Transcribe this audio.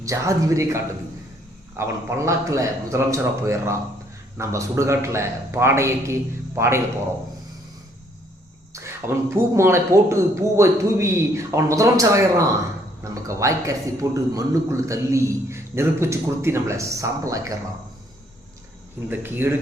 ஜாதி வெறியை காட்டுது. அவன் பல்லாக்கில் முதலமைச்சராக போயிடுறான். நம்ம சுடுகாட்டில் பாடையில் போகிறோம். அவன் பூ மாலை போட்டு பூவை தூவி அவன் முதலமைச்சராகிறான். நமக்கு வாய்க்கரிசி போட்டு மண்ணுக்குள்ளே தள்ளி நெருப்புச்சு குருத்தி நம்மளை சாம்பலாக்கிறான். இந்த கேடு.